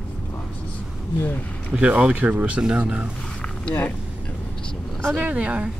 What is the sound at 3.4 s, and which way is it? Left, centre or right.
Mechanisms, centre.